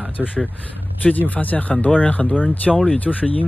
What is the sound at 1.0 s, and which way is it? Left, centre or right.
Speech, left.